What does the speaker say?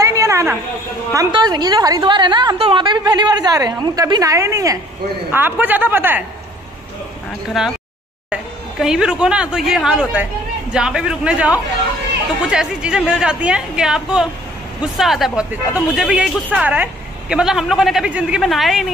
नहीं है नहाना। हम तो ये जो हरिद्वार है ना, हम तो वहाँ पे भी पहली बार जा रहे हैं, हम कभी नहाए नहीं है। आपको ज्यादा पता है। हाँ, खराब है। कहीं भी रुको ना तो ये हाल होता है, जहाँ पे भी रुकने जाओ तो कुछ ऐसी चीजें मिल जाती हैं कि आपको गुस्सा आता है बहुत तेज। और तो मुझे भी यही गुस्सा आ रहा है कि मतलब हम लोगों ने कभी जिंदगी में नहाया ही नहीं।